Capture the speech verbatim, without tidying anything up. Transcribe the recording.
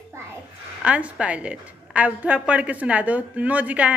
अनस्पाइलेट। आप थोड़ा पढ़ के सुना दो। नो जी का।